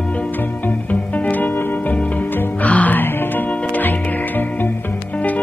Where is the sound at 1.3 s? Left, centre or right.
Left.